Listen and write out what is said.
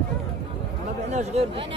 ما بعناش غير.